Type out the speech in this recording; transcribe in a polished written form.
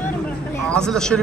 عازل لە شوێنی.